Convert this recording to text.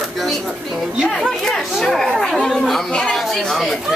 Yeah, sure. I'm the